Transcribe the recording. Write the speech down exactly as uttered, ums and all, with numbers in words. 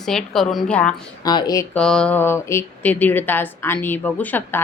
Set करून घ्या एक एक ते दीड तास आणि बघू शकता.